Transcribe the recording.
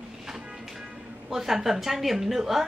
Một sản phẩm trang điểm nữa.